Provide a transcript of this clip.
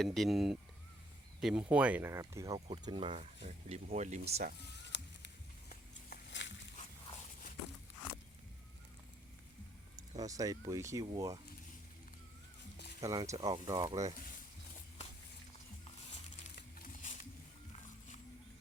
เป็นดิน ริมห้วยนะครับ ที่เขาขุดขึ้นมาริมห้วยริมสระ ก็ใส่ปุ๋ยขี้วัว กำลังจะออกดอกเลย